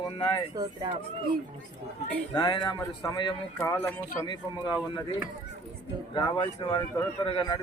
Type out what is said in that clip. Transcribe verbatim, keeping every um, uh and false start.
ఉన్నాయి నాయన. మరి సమయము కాలము సమీపముగా ఉన్నది. రావాల్సిన వారిని త్వర త్వరగా నడి.